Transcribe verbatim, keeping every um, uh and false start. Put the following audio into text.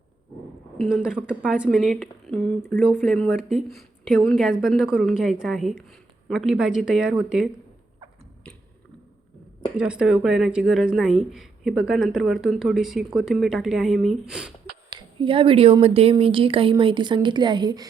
नंतर फक्त पाच मिनिट लो फ्लेमवरती ठेवून गॅस बंद करून घ्यायचा आहे. आपली भाजी तयार होते. जास्त वेळ उकळण्याची गरज नाही. हे बघा, नंतर वरतून थोडीशी कोथिंबीर टाकली आहे मी. या व्हिडिओमध्ये मी जी काही माहिती सांगितली आहे.